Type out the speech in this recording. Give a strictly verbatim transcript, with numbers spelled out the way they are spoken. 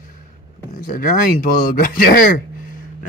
That's a drain plug right there.